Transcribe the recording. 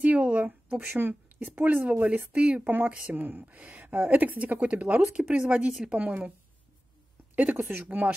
Делала, в общем, использовала листы по максимуму. Это, кстати, какой-то белорусский производитель, по-моему. Это кусочек бумажки.